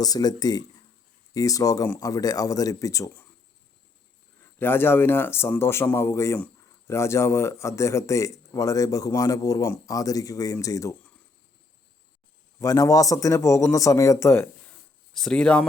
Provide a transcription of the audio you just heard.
സദസ്സിലെത്തി ഈ ശ്ലോകം അവിടെ അവതരിപ്പിച്ചു. രാജാവിന് സന്തോഷമാവുകയും രാജാവ് അദ്ദേഹത്തെ വളരെ ബഹുമാനപൂർവം ആദരിക്കുകയും ചെയ്തു. വനവാസത്തിന് പോകുന്ന സമയത്ത് ശ്രീരാമ.